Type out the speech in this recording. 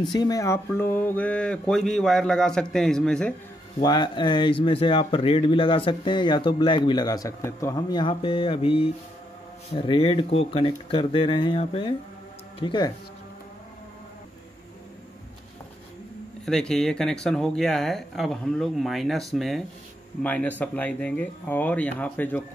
में आप लोग कोई भी वायर लगा सकते हैं, इसमें से आप रेड भी लगा सकते हैं या तो ब्लैक भी लगा सकते हैं। तो हम यहाँ पे अभी रेड को कनेक्ट कर दे रहे हैं यहाँ पे, ठीक है। देखिए ये कनेक्शन हो गया है। अब हम लोग माइनस में माइनस सप्लाई देंगे और यहाँ पे जो